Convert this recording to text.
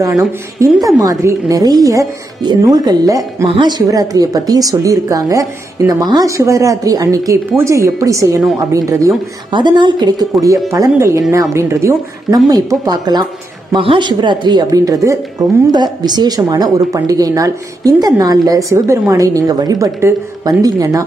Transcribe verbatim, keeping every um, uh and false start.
புராணம் இந்த மாதிரி நிறைய நூல்கள்ல மகா சிவராத்திரியை பத்தி சொல்லியிருக்காங்க. இந்த மகா சிவராத்திரி அன்னைக்கு பூஜை எப்படி செய்யணும் அப்படின்றதையும் அதனால் கிடைக்கக்கூடிய பலன்கள் என்ன அப்படின்றதையும் நம்ம இப்போ பார்க்கலாம். மகா சிவராத்திரி அப்படின்றது ரொம்ப விசேஷமான ஒரு பண்டிகை நாள். இந்த நாள்ல சிவபெருமானை நீங்க வழிபட்டு வந்தீங்கன்னா